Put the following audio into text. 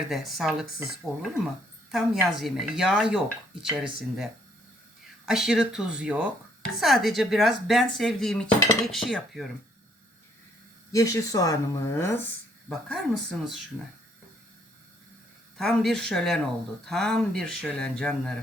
De sağlıksız olur mu? Tam yaz yemeği. Yağ yok içerisinde. Aşırı tuz yok. Sadece biraz ben sevdiğim için ekşi yapıyorum. Yeşil soğanımız. Bakar mısınız şuna? Tam bir şölen oldu. Tam bir şölen canlarım.